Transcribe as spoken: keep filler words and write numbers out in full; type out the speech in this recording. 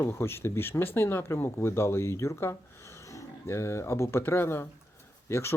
Ви хочете більш м'ясний напрямок, ви дали їй дюрка е, або петрена. Якщо